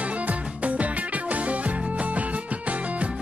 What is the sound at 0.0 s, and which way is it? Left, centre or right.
Music, right.